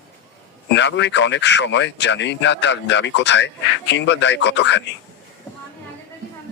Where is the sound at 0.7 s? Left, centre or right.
Left.